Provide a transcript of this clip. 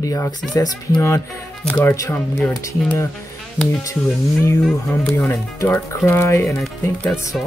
Deoxys, Espeon, Garchomp, Giratina, Mewtwo and Mew, Umbreon and Darkrai, and I think that's all.